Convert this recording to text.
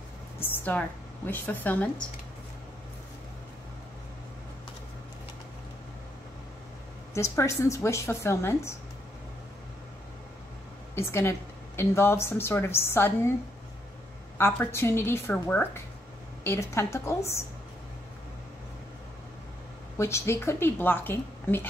The Star, wish fulfillment. This person's wish fulfillment is going to involve some sort of sudden opportunity for work, Eight of Pentacles, which they could be blocking. I mean,